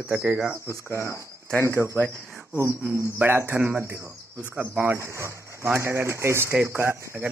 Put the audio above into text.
तकेगा उसका थन के ऊपर, वो बड़ा थन मत देखो, उसका बाँट देखो। बाँट अगर इस टाइप का अगर।